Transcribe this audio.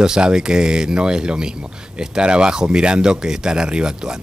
Sabe que no es lo mismo estar abajo mirando que estar arriba actuando.